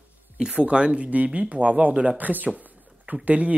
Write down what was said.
Il faut quand même du débit pour avoir de la pression. Tout est lié.